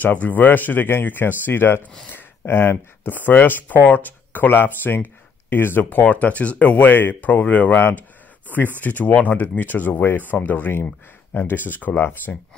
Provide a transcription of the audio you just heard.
So I've reversed it again, you can see that. And the first part collapsing is the part that is away, probably around 50 to 100 meters away from the rim, and this is collapsing.